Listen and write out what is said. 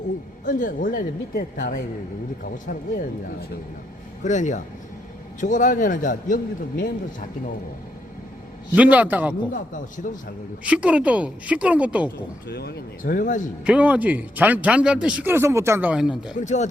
언제 원래 이제 밑에 달아야 되는데 우리 가구차를 위에 나가야 되구나. 그래 이제 저거 다니면 이제 연기도 매임도 작게 나오고 눈도 안 따갑고. 눈도 안 따고 시동도 잘 걸리고. 시끄러운 것도 없고. 조용하겠네요. 조용하지. 조용하지. 잠잘 때 시끄러워서 못 잔다고 했는데. 그리고 저.